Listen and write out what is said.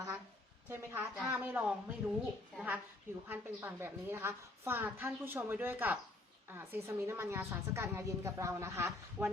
นะคะใช่ไหมคะ ถ้าไม่ลองไม่รู้นะคะ ผิวพรรณเป็นปังแบบนี้นะคะ ฝากท่านผู้ชมไว้ด้วยกับ เซซามิน้ำมันงาสารสกัดงาเย็นกับเรานะคะวัน